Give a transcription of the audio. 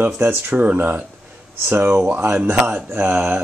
Know if that's true or not. So I'm not.